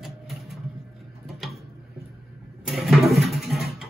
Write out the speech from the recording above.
(no speech)